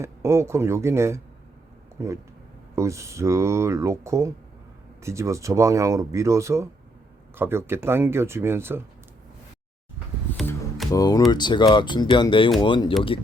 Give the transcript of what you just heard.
그럼 여기네. 그럼 여기 슬 놓고 뒤집어서 저 방향으로 밀어서 가볍게 당겨 주면서. 오늘 제가 준비한 내용은 여기.